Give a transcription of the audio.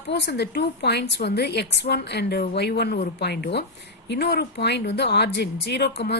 suppose இந்த two points வந்து x1 and y1 ஒரு பாயிண்ட்டும், இன்னொரு பாயிண்ட் வந்து ஆர்ஜின் 0,